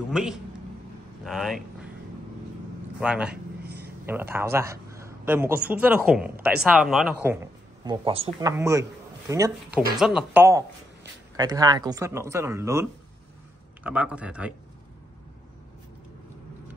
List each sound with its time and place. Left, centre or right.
0.1 s speech: centre
3.0 s speech: centre
3.6 s a sound: right
4.0 s a man's voice: centre
13.8 s speech: centre